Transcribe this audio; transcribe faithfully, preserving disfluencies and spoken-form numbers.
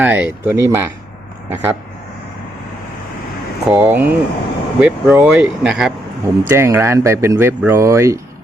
ตัวนี้มานะครับ ของ เว็บร้อยนะครับ ผมแจ้งร้านไปเป็นเว็บร้อย